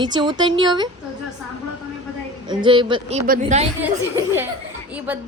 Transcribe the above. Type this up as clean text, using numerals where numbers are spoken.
નીચે ઉતર નહીં હવે. તો જો સાંભળો તમે બધા. જો એ બધાય.